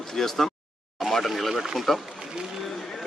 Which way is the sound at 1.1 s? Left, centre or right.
Centre.